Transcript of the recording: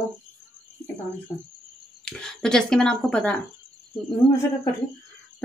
तो जैसे कि मैंने आपको पता, मुँह ऐसे कर रही हूँ।